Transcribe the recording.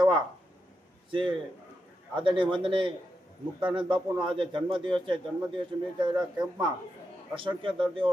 એવા શ્રી આદરણીય વંદનીય મુક્તાનંદ બાપુનો આજે જન્મદિવસ છે. જન્મદિવસ નિમિત્તે કેમ્પમાં અસંખ્ય દર્દીઓ.